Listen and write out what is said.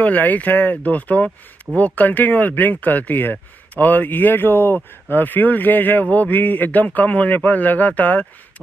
जो लाइट है दोस्तों वो कंटिन्यूअस ब्लिंक करती है और ये जो फ्यूल गेज है वो भी एकदम कम होने पर लगातार।